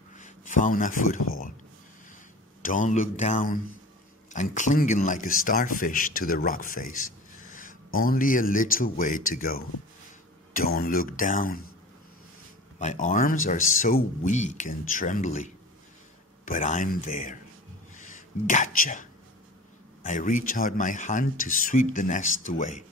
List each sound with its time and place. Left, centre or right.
0.2 s speech: left
2.6 s speech: left
12.7 s speech: left